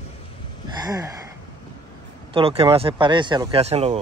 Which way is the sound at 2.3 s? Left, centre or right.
Centre.